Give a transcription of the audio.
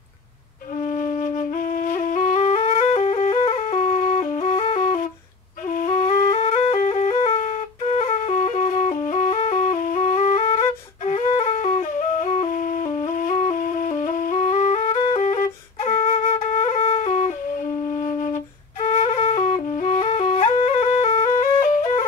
(no speech)